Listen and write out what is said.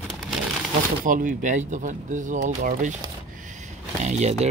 First of all, we batch the, this is all garbage, and yeah, there.